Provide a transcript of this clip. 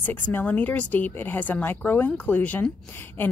6 millimeters deep. It has a micro inclusion, and